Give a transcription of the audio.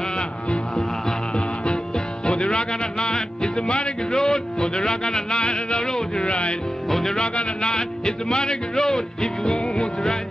Oh, the rock on the line, it's a mighty good road. Oh, the rock on the line is a road to ride. Oh, the rock on the line, it's a mighty good road. If you want to ride.